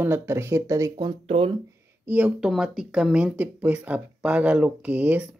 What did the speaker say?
La tarjeta de control y automáticamente pues apaga lo que es.